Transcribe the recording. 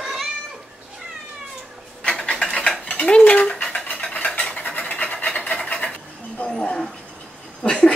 안녕. 뭐야?